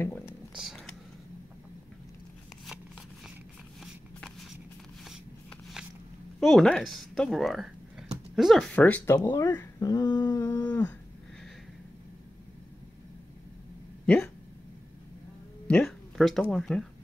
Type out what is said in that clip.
Penguins. Oh, nice. Double R. This is our first double R? Yeah. Yeah, first double R, yeah.